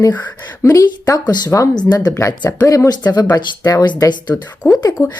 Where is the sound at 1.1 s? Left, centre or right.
Left.